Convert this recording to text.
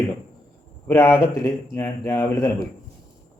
അപ്പോൾ രാഗത്തിൽ ഞാൻ രാവിലെ തന്നെ പോയി.